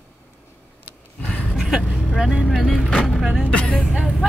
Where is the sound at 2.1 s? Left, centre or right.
Centre.